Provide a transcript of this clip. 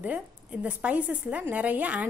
இந்த ஸ்பைசஸில் நிறைய.